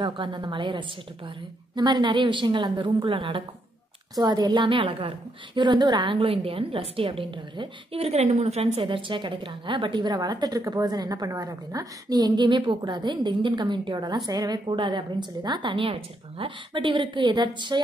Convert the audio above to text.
உட்காந்து அந்த மலையை ரசிச்சுட்டு இருப்பார். இந்த மாதிரி நிறைய விஷயங்கள் அந்த ரூம்குள்ளே நடக்கும். ஸோ அது எல்லாமே அழகாக இருக்கும். இவர் வந்து ஒரு ஆங்கிலோ இந்தியன் ரஸ்டி அப்படின்றவர். இவருக்கு 2-3 ஃப்ரெண்ட்ஸ் எதர்ச்சியாக கிடைக்கிறாங்க. பட் இவரை வளர்த்துட்டு இருக்க பர்சன் என்ன பண்ணுவார் அப்படின்னா, நீ எங்கேயுமே போகக்கூடாது, இந்த இந்தியன் கம்யூனிட்டியோடலாம் சேரவே கூடாது அப்படின்னு சொல்லி தான் தனியாக வச்சிருப்பாங்க. பட் இவருக்கு எதர்ச்சியாக